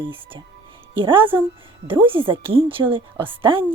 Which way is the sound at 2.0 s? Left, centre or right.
Right.